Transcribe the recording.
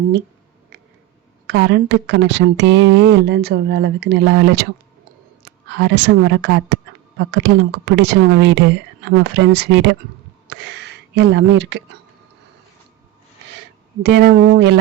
தண்ணி, current connection தேவையே இல்லைன்னு சொல்கிற அளவுக்கு நிலா வெளிச்சம், அரச மர காற்று, பக்கத்தில் நமக்கு பிடிச்சவங்க வீடு, நம்ம ஃப்ரெண்ட்ஸ் வீடு எல்லாமே இருக்குது. தினமும்.